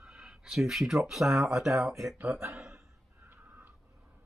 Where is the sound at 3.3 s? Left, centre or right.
Right.